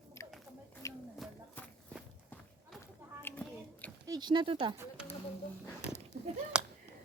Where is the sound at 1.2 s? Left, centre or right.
Centre.